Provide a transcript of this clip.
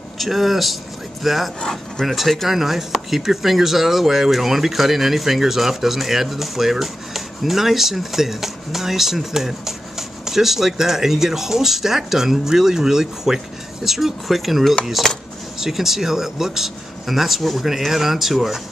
Just like that. We're going to take our knife. Keep your fingers out of the way. We don't want to be cutting any fingers off. Doesn't add to the flavor. Nice and thin. Nice and thin. Just like that. And you get a whole stack done really, really quick. It's real quick and real easy. So you can see how that looks. And that's what we're going to add on to our